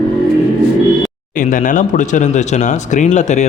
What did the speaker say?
இந்த நிலம் பிடிச்சிருந்துச்சுன்னா ஸ்க்ரீனில் தெரியிற